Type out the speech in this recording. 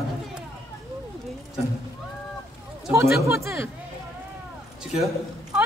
자, 포즈, 포즈. 찍혀요?